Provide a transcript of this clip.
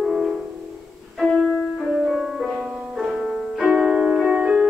(no speech)